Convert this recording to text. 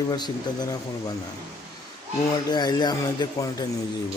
চিন্তাধারা করবা না। গুয়াহাটি আইলে আপনাদের কোয়ারেন্টাইন অই যাইবা।